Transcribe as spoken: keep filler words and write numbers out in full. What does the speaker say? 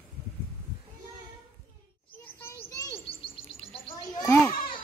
कहाँ?